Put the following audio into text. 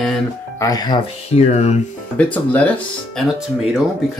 And I have here bits of lettuce and a tomato because